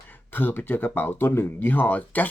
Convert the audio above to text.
เธอไปเจอกระเป๋าตัวหนึ่งยี่ห้อ